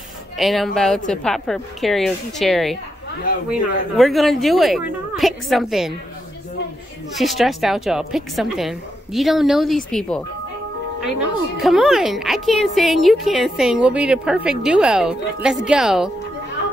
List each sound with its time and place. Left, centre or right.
0.4 s speech: centre
7.2 s speech: centre
11.6 s speech: centre